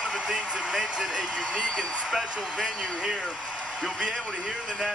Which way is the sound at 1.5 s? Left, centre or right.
Left.